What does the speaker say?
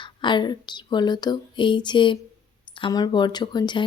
আর কি বলো তো, এই যে আমার বর যখন যায়।